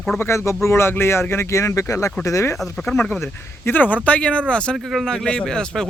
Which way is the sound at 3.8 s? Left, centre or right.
Left.